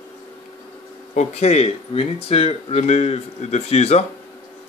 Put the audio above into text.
Okay, we need to remove the diffuser.